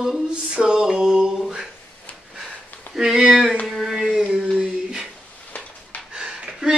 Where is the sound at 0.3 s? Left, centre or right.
Right.